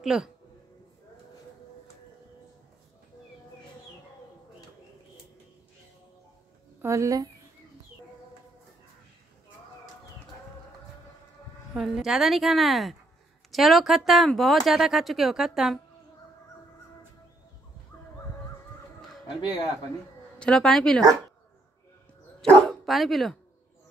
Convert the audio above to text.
लो। और ज़्यादा नहीं खाना है। चलो खत्म, बहुत ज़्यादा खा चुके हो, खत्म। पानी पिएगा? पानी। चलो पानी पी लो, चलो पानी पी लो।